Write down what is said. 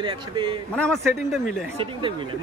একসাথে, মানে আমার সেটিংটা মিলে। সেটিংটা মিলে।